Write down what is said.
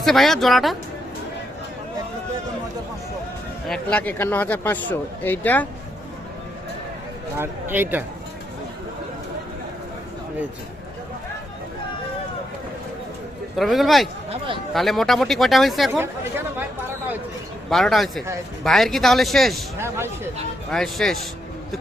ভাইয়া জোড়াটা 1,51,500। এইটা আর এইটা, এই যে। তো রফিকুল ভাই, তাহলে মোটামুটি কয়টা হয়েছে এখন? 12টা হয়েছে। ভাইয়ের কি তাহলে শেষ? ভাইয়ের শেষ। তো।